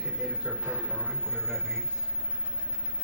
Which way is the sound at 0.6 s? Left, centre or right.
Right.